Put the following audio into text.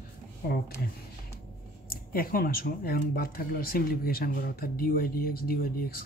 ওকে, এখন আসো, এখন বাদ থাকলো আর সিম্পলিফিকেশান করা, অর্থাৎ dy dx dy dx.